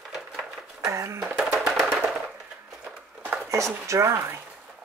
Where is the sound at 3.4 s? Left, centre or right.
Right.